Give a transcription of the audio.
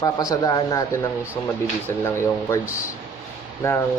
Papasadaan natin ng isang mabilisan lang yung chords ng